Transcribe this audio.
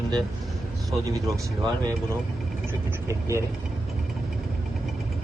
Sodyum hidroksit var ve bunu küçük küçük ekleyerek.